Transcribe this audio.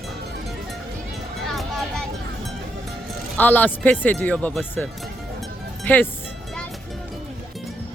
Alaz pes ediyor babası. Pes.